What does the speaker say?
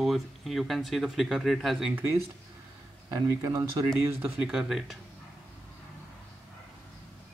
If you can see, the flicker rate has increased, and we can also reduce the flicker rate.